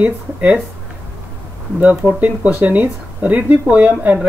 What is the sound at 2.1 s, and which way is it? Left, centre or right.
Speech, right.